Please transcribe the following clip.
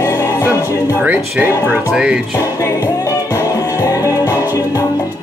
It's in great shape for its age.